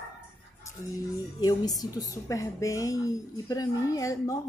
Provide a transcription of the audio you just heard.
E eu me sinto super bem e para mim é normal.